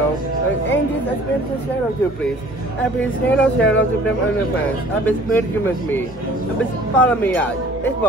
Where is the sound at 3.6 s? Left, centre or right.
Centre.